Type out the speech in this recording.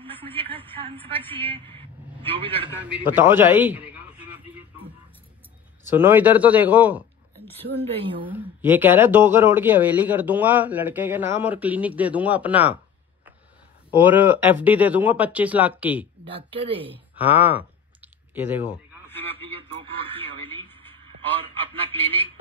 बस मुझे एक अच्छा हमसफर चाहिए। जो भी लड़का मेरी बताओ जाई, सुनो इधर तो देखो। सुन रही हूँ। ये कह रहा है 2 करोड़ की हवेली कर दूंगा लड़के के नाम और क्लिनिक दे दूंगा अपना, और एफडी दे दूंगा 25 लाख की। डॉक्टर है? हाँ, ये देखो। उसे मैं अपनी ये 2 करोड़ की हवेली और अपना क्लिनिक।